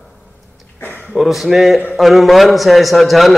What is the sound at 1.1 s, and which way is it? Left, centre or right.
A man's voice, centre.